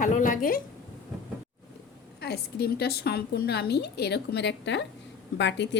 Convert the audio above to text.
ভালো লাগে। আইসক্রিমটা সম্পূর্ণ আমি এরকমের একটা বাটিতে।